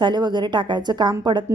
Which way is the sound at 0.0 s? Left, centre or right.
Right.